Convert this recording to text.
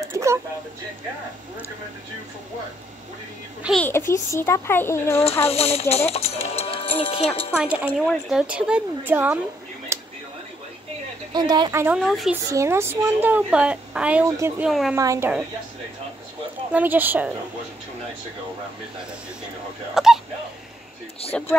Keep going. Hey, if you see that pet, you know how I want to get it, and you can't find it anywhere, go to the dump. And then, I don't know if you've seen this one though, but I'll give you a reminder. Let me just show you. It wasn't 2 nights ago around midnight at the Athena Hotel. Okay. So